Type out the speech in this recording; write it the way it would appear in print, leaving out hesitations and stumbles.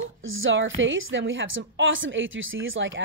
Czarface. Then we have some awesome A through C's like